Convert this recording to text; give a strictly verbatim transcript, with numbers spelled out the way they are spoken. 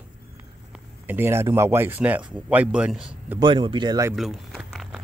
And then I do my white snaps, white buttons. The button would be that light blue.